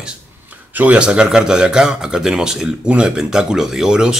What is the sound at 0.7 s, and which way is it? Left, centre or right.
Speech, right.